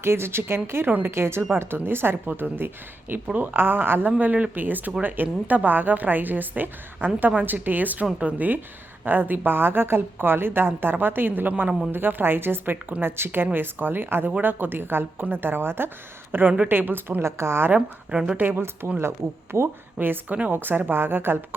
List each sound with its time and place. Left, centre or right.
0.0 s a woman's voice: right
4.2 s a woman's voice: right
17.2 s speech: right
17.7 s speech: centre
18.5 s a woman's voice: right
20.0 s a woman's voice: right
20.5 s a woman's voice: right